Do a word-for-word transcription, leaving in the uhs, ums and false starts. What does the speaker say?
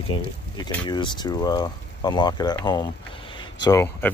You can, you can use to uh, unlock it at home. So I've